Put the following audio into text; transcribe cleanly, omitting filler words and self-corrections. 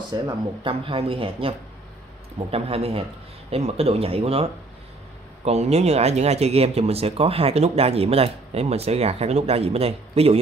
Sẽ là 120 Hz nha, 120 Hz để mà cái độ nhạy của nó. Còn nếu như những ai chơi game thì mình sẽ có hai cái nút đa nhiệm ở đây, để mình sẽ gạt hai cái nút đa nhiệm ở đây. Ví dụ như.